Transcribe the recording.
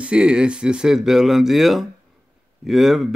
See, as you said Berlandier, you have